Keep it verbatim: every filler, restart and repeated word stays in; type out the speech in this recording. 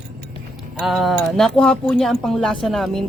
Ah, nakuha po niya ang panglasa namin.